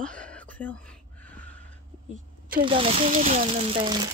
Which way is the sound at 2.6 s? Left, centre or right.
Centre.